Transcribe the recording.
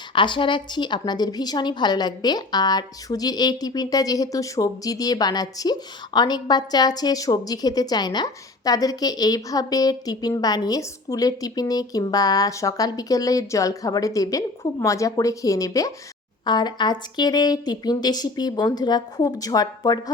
আশা রাখছি আপনাদের ভীষণই ভালো লাগবে। আর সুজির এই টিফিনটা যেহেতু সবজি দিয়ে বানাচ্ছি, অনেক বাচ্চা আছে সবজি খেতে চায় না, তাদেরকে এইভাবে টিফিন বানিয়ে স্কুলের টিফিনে কিংবা সকাল বিকেলের জলখাবারে দেবেন, খুব মজা করে খেয়ে নেবে। আর আজকের এই টিফিন রেসিপি বন্ধুরা খুব ঝটপট।